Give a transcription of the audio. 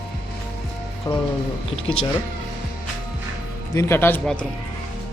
ఇక్కడ కిటికీ ఇచ్చారు. దీనికి అటాచ్ బాత్రూమ్.